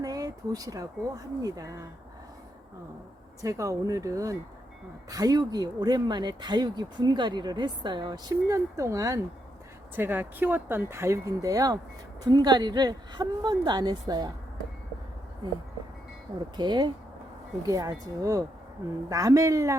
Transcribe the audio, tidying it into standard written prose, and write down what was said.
도시라고 합니다. 제가 오늘은 다육이, 오랜만에 다육이 분갈이를 했어요. 10년 동안 제가 키웠던 다육인데요. 분갈이를 한 번도 안 했어요. 네, 이렇게 이게 아주 라멜라.